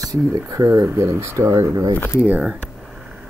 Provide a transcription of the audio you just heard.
See the curve getting started right here.